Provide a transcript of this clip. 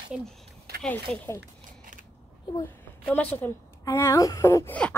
And hey, hey, hey. Hey, boy. Don't mess with him. I know.